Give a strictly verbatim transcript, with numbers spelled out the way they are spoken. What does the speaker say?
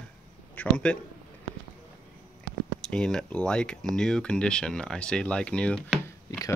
trumpet in like new condition. I say like new because